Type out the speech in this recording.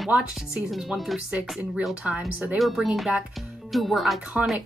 Watched seasons 1 through 6 in real time, so they were bringing back who were iconic.